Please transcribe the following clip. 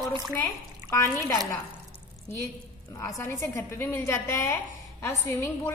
और उसमें पानी डाला। ये आसानी से घर पे भी मिल जाता है। Swimming pool.